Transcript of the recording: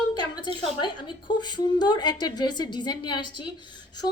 কেমন আছেন সবাই? আমি খুব সুন্দর একটা ড্রেসের ডিজাইন নিয়ে আসছি।